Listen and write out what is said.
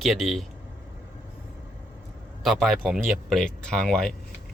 กียร์ D ต่อไปผมเหยียบเบรกค้างไว้